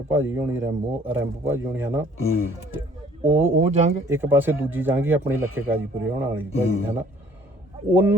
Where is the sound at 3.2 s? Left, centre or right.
Centre.